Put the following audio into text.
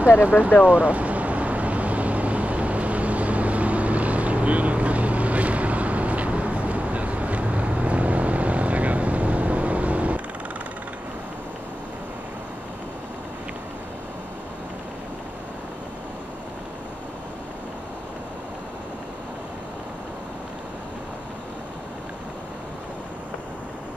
Cerebros de Oro.